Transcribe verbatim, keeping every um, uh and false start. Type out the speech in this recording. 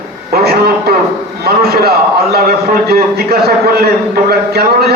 ওই সমস্ত মানুষেরা আল্লাহ রসুল যে জিজ্ঞাসা করলেন, তোমরা কেন রোজা